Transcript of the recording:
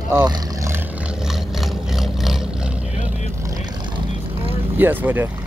Oh. Do you have the information on these cars? Yes, we do.